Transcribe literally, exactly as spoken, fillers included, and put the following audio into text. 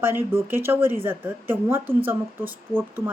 पाणी डोक्याच्या वरी जातं तेव्हा तुमचा मग तो स्फोट तुम्हाला.